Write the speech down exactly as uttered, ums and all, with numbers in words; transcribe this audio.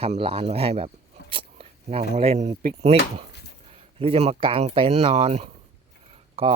ทำลานไว้ให้แบบ นั่งเล่นปิกนิก หรือจะมากางเต็นท์นอน ก็